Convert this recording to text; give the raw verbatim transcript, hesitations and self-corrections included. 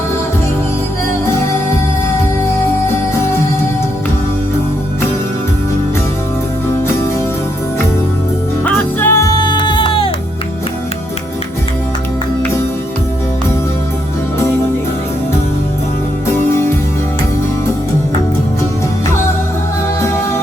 박수!